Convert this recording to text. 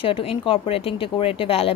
To incorporating decorative elements.